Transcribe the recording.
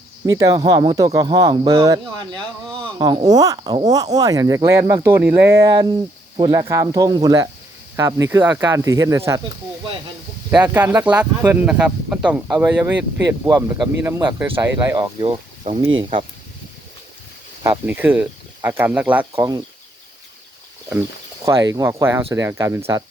มีแต่ฮ้อง บางตัวก็ฮ้องเบิด ฮ้องอยู่หั่นแหล้ว ฮ้อง ฮ้องอั๊ว อั๊ว อั๊ว อย่างอยากแล่น บางตัวนี่แล่นพุ้นแหละ ข้ามท่งพุ้นแหละครับ นี่คืออาการที่เห็นได้ชัด ไปผูกไว้หั่น แต่อาการหลักๆ เพิ่นนะครับ มันต้องอวัยวะเพศบวม แล้วก็มีน้ำเมือกใสๆ ไหลออกอยู่ ต้องมีครับ ครับ นี่คืออาการหลักๆ ของอันควาย งัวควายเฮาแสดงอาการเป็นสัด